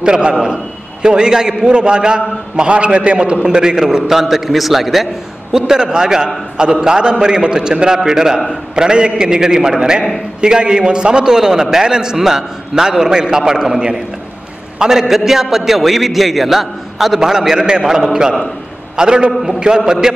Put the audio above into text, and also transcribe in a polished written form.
ಉತ್ತರ ಭಾಗವಲ್ಲ. ಹೀಗಾಗಿ ಪೂರ್ವ ಭಾಗ ಮಹಾಶ್ವೇತೆ ಮತ್ತು ಪುಂಡರೀಕರ ವೃತ್ತಾಂತಕ್ಕೆ ಮೀಸಲಾಗಿದೆ. ಉತ್ತರ ಭಾಗ ಅದು ಕಾದಂಬರಿ ಮತ್ತು ಚಂದ್ರಾಪೀಡರ ಪ್ರಣಯಕ್ಕೆ ನಿಗದಿ ಮಾಡಿದ್ದಾನೆ. ಹೀಗಾಗಿ ಒಂದು ಸಮತೋಲವನ್ನು, ಬ್ಯಾಲೆನ್ಸನ್ನು ನಾಗವರ್ಮ ಇಲ್ಲಿ ಕಾಪಾಡ್ಕೊಂಬಂದಿದ್ದಾನೆ ಅಂತ. ಆಮೇಲೆ ಗದ್ಯ ಪದ್ಯ ವೈವಿಧ್ಯ ಇದೆಯಲ್ಲ, ಅದು ಬಹಳ ಎರಡನೇ ಬಹಳ ಮುಖ್ಯವಾದ. ಅದರಲ್ಲೂ ಮುಖ್ಯವಾದ ಪದ್ಯ.